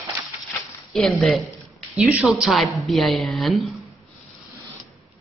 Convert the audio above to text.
In the usual type BIN.